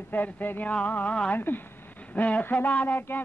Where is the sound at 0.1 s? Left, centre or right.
Left.